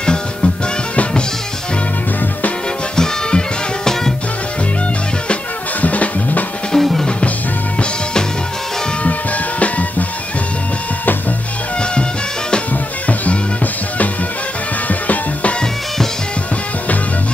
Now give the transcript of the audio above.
(no speech)